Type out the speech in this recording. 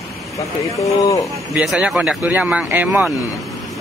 Waktu itu biasanya kondekturnya Mang Emon.